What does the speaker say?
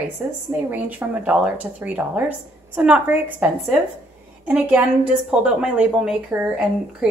Prices. They range from $1 to $3, so not very expensive. And again, just pulled out my label maker and created.